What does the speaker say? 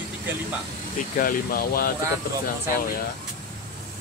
35. 35, wah cukup terjangkau ya.